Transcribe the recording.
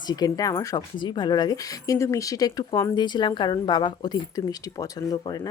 চিকেনটা আমার সব কিছুই ভালো লাগে, কিন্তু মিষ্টিটা একটু কম দিয়েছিলাম, কারণ বাবা অতিরিক্ত মিষ্টি পছন্দ করে না।